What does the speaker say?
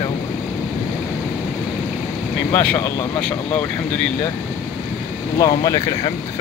هو. يعني ما شاء الله ما شاء الله والحمد لله، اللهم لك الحمد.